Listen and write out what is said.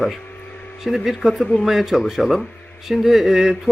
Şimdi bir katı bulmaya çalışalım. Şimdi